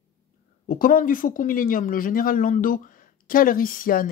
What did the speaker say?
Aux commandes du Faucon Millennium, le général Lando Calrissian.